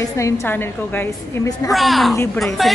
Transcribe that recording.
Na yung channel ko, guys. Imbes na ako manlibre.